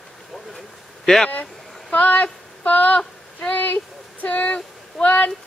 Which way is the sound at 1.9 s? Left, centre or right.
Left.